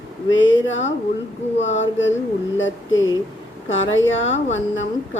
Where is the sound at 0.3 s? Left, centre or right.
Left.